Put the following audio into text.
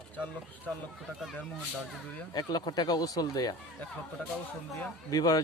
4 লক্ষ টাকা দেড়মোহর ধার্য করিয়া 1 লক্ষ টাকা উসুল দেয়া 1 লক্ষ টাকা উসুল দিয়া বিবাহ।